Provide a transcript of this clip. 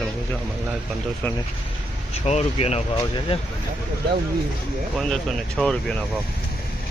જો આ માલના 1506 રૂપિયાના ભાવ છે. 1506 રૂપિયાના ભાવ.